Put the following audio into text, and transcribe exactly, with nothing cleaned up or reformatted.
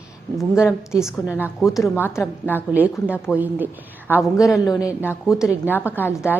ఉంగరం తీసుకున్న నా కూతురు మాత్రం నాకు లేకుండా పోయింది. ఆ ఉంగరంలోనే నా కూతురి జ్ఞాపకాలు దాగి.